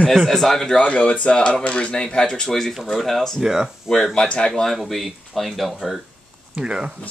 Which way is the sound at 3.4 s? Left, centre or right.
Centre.